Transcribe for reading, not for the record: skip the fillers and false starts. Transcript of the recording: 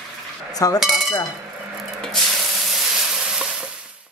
炒个糖色。